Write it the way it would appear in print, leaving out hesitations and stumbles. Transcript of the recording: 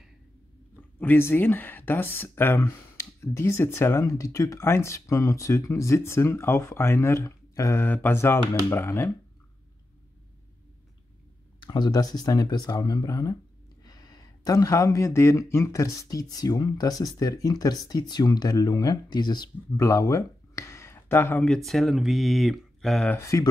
Wir sehen, dass diese Zellen, die Typ 1 Pneumozyten, sitzen auf einer Basalmembrane. Also das ist eine Basalmembrane. Dann haben wir den Interstitium, das ist der Interstitium der Lunge, dieses blaue. Da haben wir Zellen wie